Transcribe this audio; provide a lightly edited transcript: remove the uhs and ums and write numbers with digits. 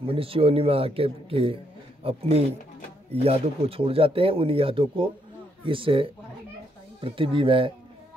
मनुष्य योनि में आके के अपनी यादों को छोड़ जाते हैं, उन यादों को इस पृथ्वी में।